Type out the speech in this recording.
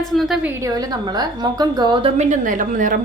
ഇന്നത്തെ വീഡിയോയിൽ നമ്മൾ മുഖം ഗോതമ്പിന്റെ നിറം.